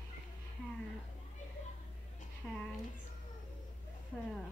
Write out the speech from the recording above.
Hands. Fur.